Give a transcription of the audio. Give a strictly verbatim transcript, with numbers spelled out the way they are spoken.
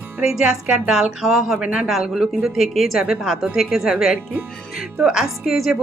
আর এই যে আজকে আর ডাল খাওয়া হবে না, ডালগুলো কিন্তু থেকেই যাবে, ভাতও থেকে যাবে আর কি। তো আজকে যে।